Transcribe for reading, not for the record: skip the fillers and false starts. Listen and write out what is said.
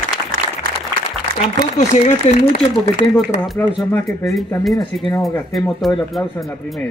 Tampoco se gasten mucho porque tengo otros aplausos más que pedir también, así que no gastemos todo el aplauso en la primera.